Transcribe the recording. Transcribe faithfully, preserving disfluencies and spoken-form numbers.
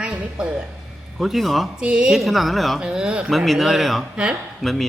ยังไม่เปิด โหจริงเหรอ จริง ฮิตขนาดนั้นเลยเหรอ เออ เหมือนหมีเนยเลยเหรอ ฮะ เหมือนหมี